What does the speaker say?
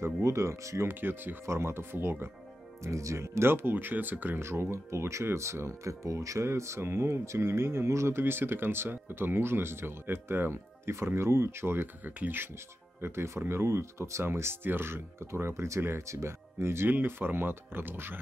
До года съемки этих форматов влога. Недель. Да, получается кринжово, получается как получается, но тем не менее нужно довести до конца. Это нужно сделать. Это и формирует человека как личность. Это и формирует тот самый стержень, который определяет тебя. Недельный формат продолжается.